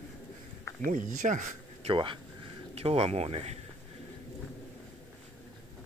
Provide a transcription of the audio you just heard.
もういいじゃん、今日は。今日はもうね。